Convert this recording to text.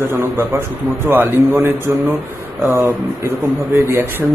লজ্জাজনক ব্যাপার, শুধুমাত্র আলিঙ্গনের জন্য এরকমভাবে রিয়াকশন।